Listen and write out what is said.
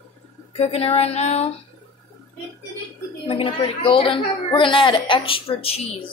Cooking it right now. Making it pretty golden. We're gonna add extra cheese.